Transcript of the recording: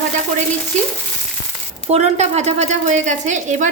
ভাজা করে নিচ্ছি। ফোড়নটা ভাজা ভাজা হয়ে গেছে। এবার